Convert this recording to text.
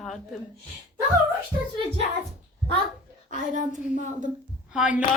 Yardım. Daha ruj da süreceğiz. Al. Ayran tırımı aldım. Hangi?